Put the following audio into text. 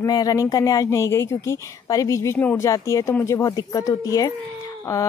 मैं रनिंग करने आज नहीं गई क्योंकि परी बीच बीच में उठ जाती है तो मुझे बहुत दिक्कत होती है।